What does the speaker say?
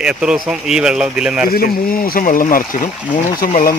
എത്ര ദിവസം ഈ വെള്ളം ഇതിൽ? ഇതിൽ 3 ദിവസം വെള്ളം നിറച്ചിടും. 3 ദിവസം വെള്ളം.